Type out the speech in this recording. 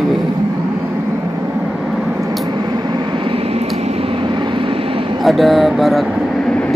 Ada barak.